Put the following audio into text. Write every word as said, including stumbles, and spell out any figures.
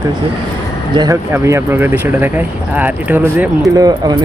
হচ্ছে। যাই হোক, আমি আপনাদের দৃশ্যটা দেখাই। আর এটা হলো যে ছিল আমাদের।